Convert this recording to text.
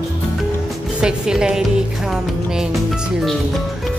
Sexy lady coming to.